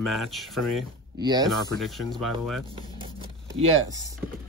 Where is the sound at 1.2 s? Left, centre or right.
Centre.